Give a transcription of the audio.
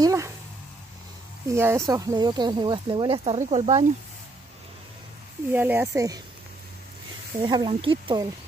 Y ya eso le digo que le huele hasta rico el baño. Y ya le hace, le deja blanquito el.